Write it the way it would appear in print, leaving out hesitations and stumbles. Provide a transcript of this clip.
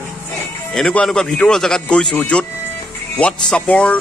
এনেকুৱা এনেকুৱা ভিতৰুৱা জেগাত গৈছোঁ য'ত হোৱাটছআপৰ।